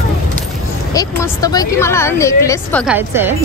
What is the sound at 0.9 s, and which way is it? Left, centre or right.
A woman's voice, centre.